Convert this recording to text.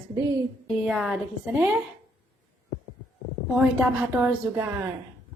দেই। এয়া দেখিছেনে, পঁইতা ভাতৰ যোগাৰ।